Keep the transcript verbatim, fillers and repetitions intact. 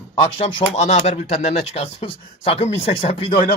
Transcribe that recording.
Akşam şov ana haber bültenlerine çıkarsınız. Sakın bin seksen p'de oynama.